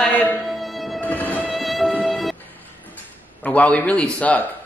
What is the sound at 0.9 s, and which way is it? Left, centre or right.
Music, left.